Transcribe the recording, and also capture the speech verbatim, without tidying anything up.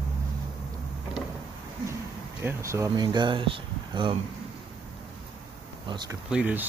Yeah, so I mean, guys, um, us completers.